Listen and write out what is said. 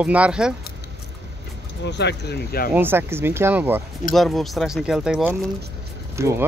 Narxi 18 ming kami. 18 ming kami bor. Удар bo'lib страшный kaltak bormi? Yo'q.